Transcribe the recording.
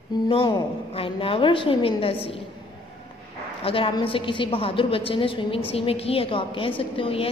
No, I never swim in the sea. अगर आप में से किसी बहादुर बच्चे ने स्विमिंग सी में की है तो आप कह सकते हो।